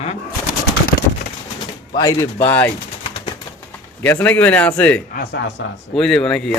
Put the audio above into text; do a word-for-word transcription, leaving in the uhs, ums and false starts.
হ্যাঁ। বাইরে বাই গেছে নাকি ভাই? না আছে? আছে আছে আছে। কই যাবো নাকি?